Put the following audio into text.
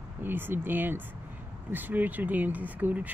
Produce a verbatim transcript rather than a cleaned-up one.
We used to dance, do spiritual dances, go to